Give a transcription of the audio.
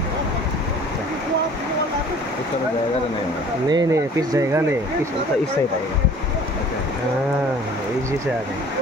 उस तरफ जाएगा तो नहीं होगा? नहीं, नहीं, पीस जाएगा नहीं, पीस उल्टा इस साइड आएगा। अच्छा। हाँ, इजी से आ जाएगा।